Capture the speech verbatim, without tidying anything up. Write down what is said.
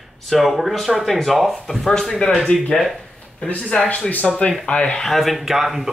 So we're gonna start things off. The first thing that I did get, and this is actually something I haven't gotten before.